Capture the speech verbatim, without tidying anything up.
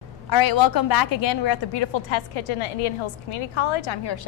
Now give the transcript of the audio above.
All right, welcome back again. We're at the beautiful test kitchen at Indian Hills Community College. I'm here with